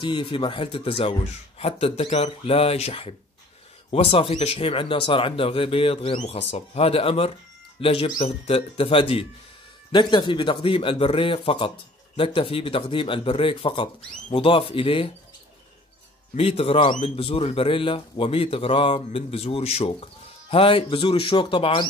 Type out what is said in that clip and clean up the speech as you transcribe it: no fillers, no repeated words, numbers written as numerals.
في مرحلة التزاوج حتى الذكر لا يشحم، وبس صار في تشحيم عندنا صار عندنا غير بيض غير مخصب. هذا أمر يجب تفاديه. نكتفي بتقديم البريق فقط، نكتفي بتقديم البريك فقط، مضاف إليه 100 غرام من بذور البريلا و100 غرام من بذور الشوك. هاي بذور الشوك طبعا.